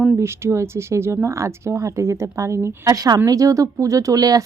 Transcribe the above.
বৃষ্টি হয়েছে, সেই জন্য আজকেও হাটে যেতে পারিনি। আর সামনে যেহেতু পুজো চলে।